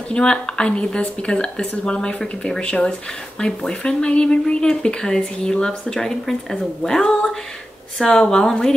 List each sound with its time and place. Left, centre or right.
0.1 s a woman's voice: left